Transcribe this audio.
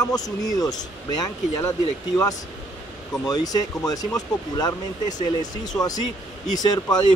Estamos unidos. Vean que ya las directivas, como decimos popularmente, se les hizo así y Serpa dijo.